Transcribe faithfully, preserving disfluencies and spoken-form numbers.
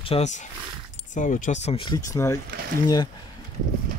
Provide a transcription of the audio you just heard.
Czas, cały czas są śliczne i nie.